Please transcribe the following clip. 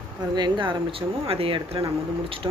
பாருங்கள், எங்கே ஆரம்பித்தோமோ அதே இடத்துல நம்ம வந்து முடிச்சிட்டோம்.